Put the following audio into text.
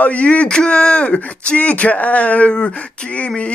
行く誓う君。